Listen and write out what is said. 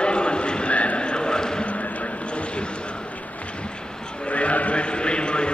England man and Joachim man, like Moses. They had to explain why.